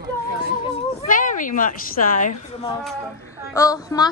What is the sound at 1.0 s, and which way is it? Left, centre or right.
A woman's voice, left.